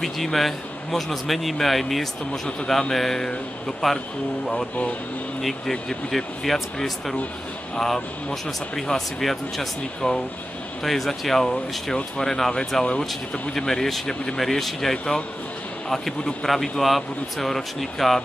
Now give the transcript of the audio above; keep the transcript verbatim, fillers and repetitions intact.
Uvidíme, možno zmeníme aj miesto, možno to dáme do parku alebo niekde, kde bude viac priestoru a možno sa prihlási viac účastníkov. To je zatiaľ ešte otvorená vec, ale určite to budeme riešiť a budeme riešiť aj to, aké budú pravidlá budúceho ročníka.